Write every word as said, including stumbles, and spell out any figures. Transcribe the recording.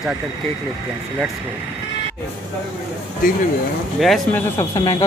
जाकर केक लेते हैं। So let's go. देख रहे हो भैया इसमें से सबसे महंगा।